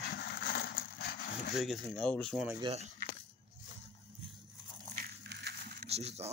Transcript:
The biggest and the oldest one I got. She's the